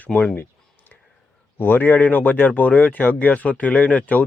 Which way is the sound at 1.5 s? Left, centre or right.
Left.